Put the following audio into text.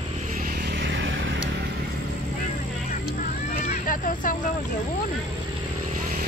Đã tô xong đâu mà rửa bún.